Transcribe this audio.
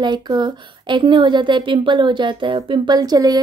Like acne हो जाता है, पिंपल हो जाता है, पिंपल चले गए।